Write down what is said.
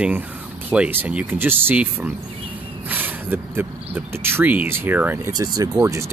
Place, and you can just see from the trees here, and it's a gorgeous